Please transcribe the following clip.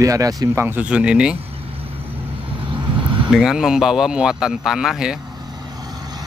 Di area simpang susun ini dengan membawa muatan tanah ya.